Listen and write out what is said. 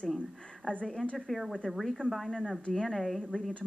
As they interfere with the recombining of DNA, leading to